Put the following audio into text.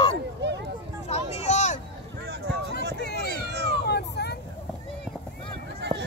Come on, son.